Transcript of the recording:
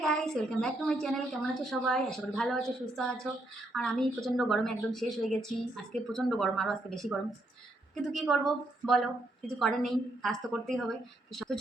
Guys, welcome back to my channel. কেমন আছো সবাই? আশা করি ভালো আছো, সুস্থ আছো। আর আমি প্রচণ্ড গরমে একদম শেষ হয়ে গেছি। আজকে প্রচণ্ড গরম, আরও আজকে বেশি গরম, কিন্তু কী করবো বলো, কিছু করার নেই, কাজ তো করতেই হবে। তো।